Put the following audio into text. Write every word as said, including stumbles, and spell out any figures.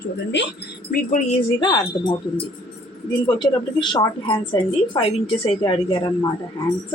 చూడండి, మీకు కూడా ఈజీగా అర్థమవుతుంది. దీనికి వచ్చేటప్పటికి షార్ట్ హ్యాండ్స్ అండి. ఫైవ్ ఇంచెస్ అయితే అడిగారనమాట హ్యాండ్స్.